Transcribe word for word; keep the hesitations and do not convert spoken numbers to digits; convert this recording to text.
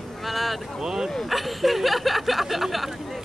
Malade. One, two, three.